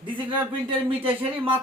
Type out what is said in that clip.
Digital প্রিন্টের মিঠাই শাড়ি।